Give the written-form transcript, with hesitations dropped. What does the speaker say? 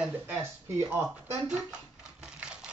And SP Authentic.